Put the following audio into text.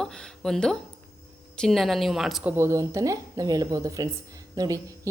ಒಂದು ಚಿನ್ನನ ನೀವು ಮಾಡಿಸ್ಕೋಬೋದು ಅಂತಲೇ ನಾವು ಹೇಳ್ಬೋದು ಫ್ರೆಂಡ್ಸ್. ನೋಡಿ.